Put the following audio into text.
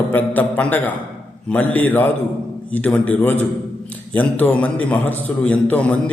పెద్ద పండగ, మళ్ళీ రాదు ఇటువంటి రోజు. ఎంతోమంది మహర్షులు, ఎంతోమంది.